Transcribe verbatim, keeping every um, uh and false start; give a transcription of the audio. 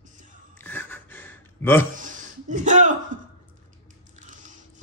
No. No.